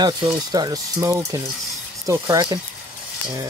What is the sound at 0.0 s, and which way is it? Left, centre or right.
Speech, centre.